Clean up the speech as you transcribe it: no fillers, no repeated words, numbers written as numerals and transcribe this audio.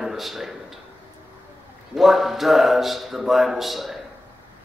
Of a statement. What does the Bible say?